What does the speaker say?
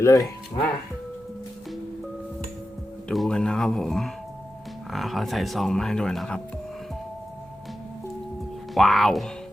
เลยมา ดูกันนะครับผม เขาใส่ซองมาให้ด้วยนะครับ ว้าว